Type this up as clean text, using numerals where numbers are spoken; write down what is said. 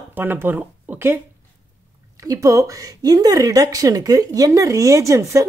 பண்ண போகிறோம். ஓகே, இப்போது இந்த ரிடக்ஷனுக்கு என்ன ரியேஜன்ஸை